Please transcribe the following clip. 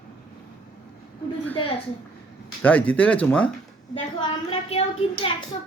কুটু জিতে গেছে। তাই জিতে গেছো মা? দেখো, আমরা কেউ কিন্তু 100।